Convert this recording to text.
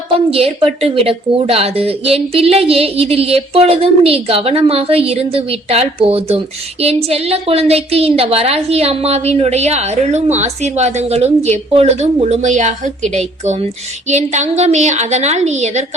ஏற்பட்டு விடக்கூடாது. என் பிள்ளையே, இதில் எப்பொழுதும் நீ கவனமாக இருந்து விட்டால் போதும். என் செல்ல குழந்தைக்கு இந்த வராகி அம்மாவினுடைய அருளும் ஆசீர்வாதங்களும் எப்பொழுதும் முழுமையாக கிடைக்கும். என் தங்கமே, அதனால் நீ எதற்காக